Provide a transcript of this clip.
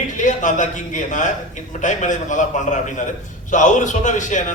வீட்லயே நான் தான் கிங்கு, நான் டைம் மேனேஜ்மெண்ட் நல்லா பண்றேன் அப்படின்னாரு. ஸோ அவரு சொன்ன விஷயம் என்ன?